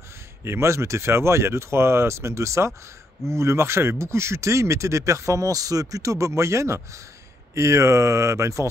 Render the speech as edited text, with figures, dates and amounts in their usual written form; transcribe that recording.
Et moi, je m'étais fait avoir il y a 2-3 semaines de ça, où le marché avait beaucoup chuté, il mettait des performances plutôt moyennes. Et une fois